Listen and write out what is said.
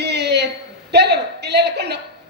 ಈ ಟೇಲರು ಇಲ್ಲೆಲ್ಲ ಕಣ್ಣು.